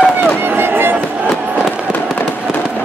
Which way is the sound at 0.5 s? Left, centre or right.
Right.